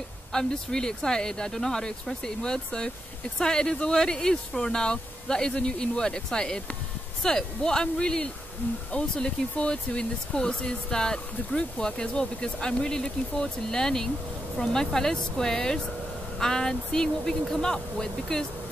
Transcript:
I'm just really excited. I don't know how to express it in words, so excited is the word it is for now. That is a new in word, excited. So what I'm really also looking forward to in this course is that the group work as well, because I'm really looking forward to learning from my fellow squares and seeing what we can come up with, because